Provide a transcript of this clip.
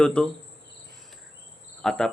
ठेवतो. आता.